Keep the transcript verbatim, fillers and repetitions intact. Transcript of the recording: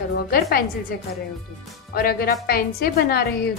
करो अगर पेंसिल से कर रहे हो तो, और अगर आप पेन से बना रहे हो।